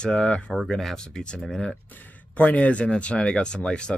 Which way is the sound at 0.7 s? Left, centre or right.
Centre.